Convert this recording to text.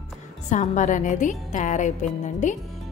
సాంబార్ అనేది తయారైపోయిందండి.